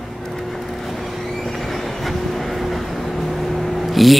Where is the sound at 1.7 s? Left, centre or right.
Centre.